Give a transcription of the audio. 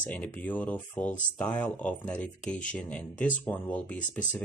In a beautiful style of notification, and this one will be specific.